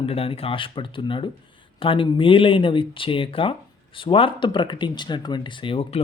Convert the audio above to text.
ఉండడానికి ఆశపడుతున్నాడు. కానీ మేలైనవి చేయక సువార్త ప్రకటించినటువంటి సేవకులు.